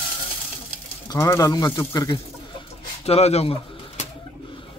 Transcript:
खाना डालूंगा, चुप करके चला जाऊंगा।